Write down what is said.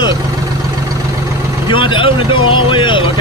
Look, you don't have to open the door all the way up, okay?